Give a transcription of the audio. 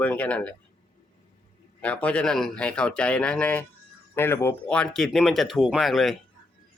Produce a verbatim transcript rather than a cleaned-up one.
บิ่งแค่นั้นแหละ นะครับเพราะฉะนั้นให้เข้าใจนะใน ในระบบ on grid นี่มันจะถูกมากเลย